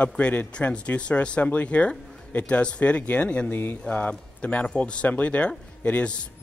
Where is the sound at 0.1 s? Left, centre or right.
Left.